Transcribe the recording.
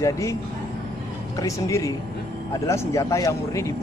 Jadi keris sendiri adalah senjata yang murni dibuat.